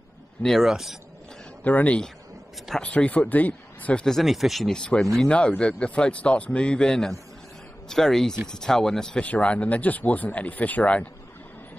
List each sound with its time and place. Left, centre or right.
0.4 s speech: centre
0.7 s speech: centre
1.6 s speech: left
4.0 s speech: centre
4.7 s speech: centre
9.2 s speech: centre